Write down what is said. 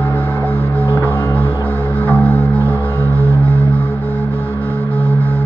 (no speech)